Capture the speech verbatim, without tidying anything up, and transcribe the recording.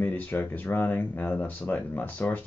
MIDI stroke is running. Now that I've selected my source.